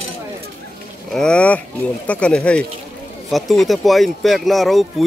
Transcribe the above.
A nuam tak a ni hei. Fatu te pawh a inpekna ropui.